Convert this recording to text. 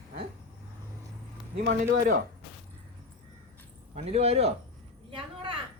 ഏ? നീ മണ്ണിൽ വരുമോ? മണ്ണിൽ വരുമോ? ഇല്ലാന്ന് പറ.